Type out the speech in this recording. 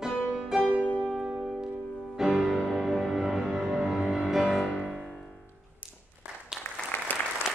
(no speech)